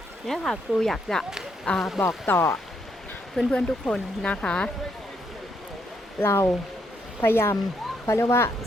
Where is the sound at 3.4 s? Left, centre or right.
Centre.